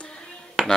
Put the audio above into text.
Now